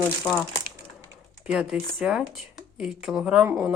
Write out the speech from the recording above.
2,50 і кілограм у